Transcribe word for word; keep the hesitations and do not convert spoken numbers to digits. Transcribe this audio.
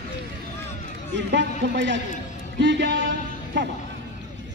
Imbang kembali lagi tiga sama.